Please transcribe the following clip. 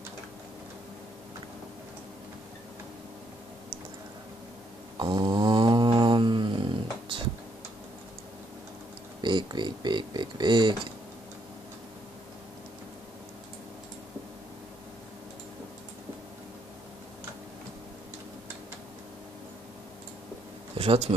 Und Weg, Weg, Weg, Weg, Weg. Ja, schaut's mal.